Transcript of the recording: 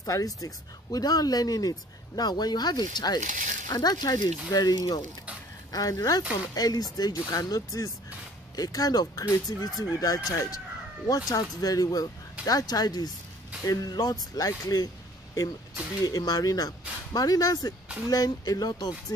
Characteristics without learning it. Now, when you have a child and that child is very young, and right from early stage you can notice a kind of creativity with that child, watch out very well. That child is a lot likely to be a mariner. Mariners learn a lot of things.